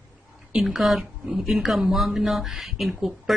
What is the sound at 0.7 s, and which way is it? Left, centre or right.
Speech, centre.